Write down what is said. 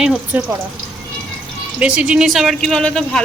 হচ্ছে করা। বেশি জিনিস আবার কি বলো তো, ভালো।